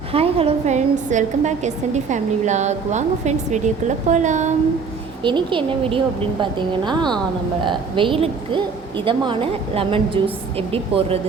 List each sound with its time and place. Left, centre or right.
0.1 s a woman's voice: right
5.2 s a woman's voice: centre